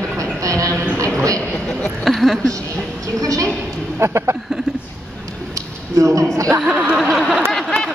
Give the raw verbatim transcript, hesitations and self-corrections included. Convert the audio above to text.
Quit, but um, I quit crocheting. Do you crochet? No. You guys do.